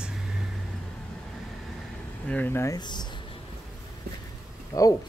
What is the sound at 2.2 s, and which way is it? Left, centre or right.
Speech, centre.